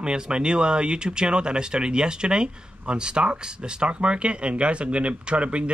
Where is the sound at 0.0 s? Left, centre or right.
Right.